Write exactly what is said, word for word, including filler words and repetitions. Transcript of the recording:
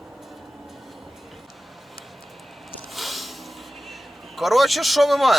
Коротше, що ми маємо?